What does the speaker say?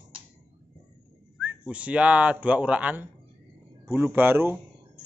Usia 2 uraan, bulu baru.